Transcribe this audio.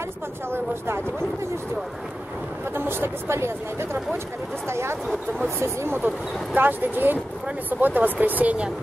Сначала его ждать, его никто не ждет, потому что бесполезно. Идет рабочка, люди стоят, вот мы всю зиму тут каждый день, кроме субботы, воскресенья.